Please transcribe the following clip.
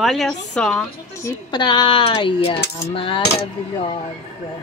Olha só que praia maravilhosa.